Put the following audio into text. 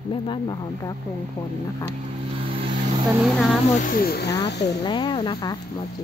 แม่บ้านหมอหอมรักลุงพลนะคะ ตอนนี้นะคะโมจินะคะตื่นแล้วนะคะโมจิ